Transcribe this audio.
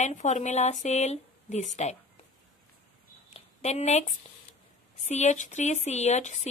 Formula असेल this type. Then next, CH3 CH.